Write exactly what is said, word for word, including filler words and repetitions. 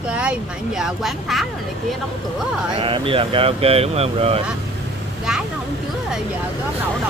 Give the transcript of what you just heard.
Mà giờ quán thá rồi này kia đóng cửa rồi. À, em đi làm karaoke đúng không? Rồi. Dạ. Gái nó không chứa rồi, giờ có bắt đầu.